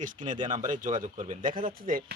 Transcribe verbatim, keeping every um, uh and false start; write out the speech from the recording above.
স্ক্রিনে দেওয়া নাম্বারে যোগাযোগ করবেন। দেখা যাচ্ছে যে।